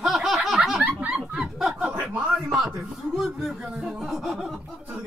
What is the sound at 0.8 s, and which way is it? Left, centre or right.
Snicker, right.